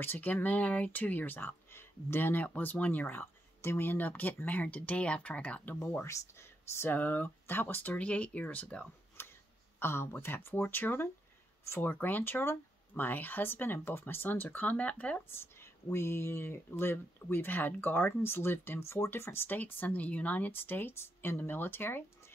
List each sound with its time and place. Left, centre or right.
0.0 s speech: left
5.8 s speech: left
6.0 s speech: left
6.9 s speech: left
9.2 s a sound: left
9.8 s speech: left
11.6 s speech: left
11.9 s speech: left
15.2 s speech: left